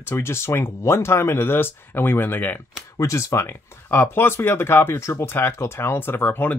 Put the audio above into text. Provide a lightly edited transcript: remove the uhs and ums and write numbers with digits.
So we just swing one time into this and we win the game, which is funny. Plus we have the copy of Triple Tactical Talents that if our opponent